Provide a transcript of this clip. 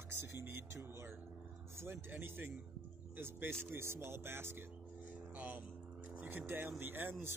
If you need to, or flint, anything is basically a small basket. You can dam the ends.